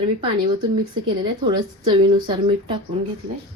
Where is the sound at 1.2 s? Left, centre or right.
Centre.